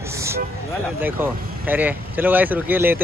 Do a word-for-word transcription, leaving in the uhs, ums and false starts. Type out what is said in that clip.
देखो अरे चलो गाइस रुकिए लेते।